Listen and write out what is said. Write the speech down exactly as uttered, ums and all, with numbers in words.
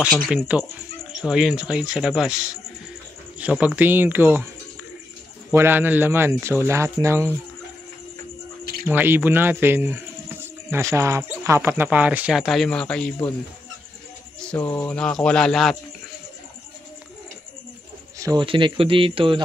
Ang pinto. So ayun, sa, sa labas. So pagtingin ko, wala nang laman. So lahat ng mga ibon natin, nasa apat na pares yata yung mga kaibon. So nakakawala lahat. So chinek ko dito.